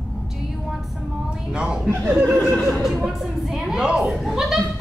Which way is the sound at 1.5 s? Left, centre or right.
Centre.